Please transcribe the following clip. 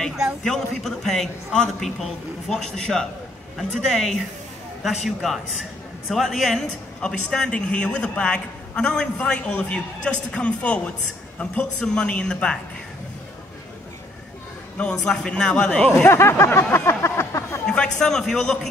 The only people that pay are the people who've watched the show. And today, that's you guys. So at the end, I'll be standing here with a bag, and I'll invite all of you just to come forwards and put some money in the bag. No one's laughing now, are they? In fact, some of you are looking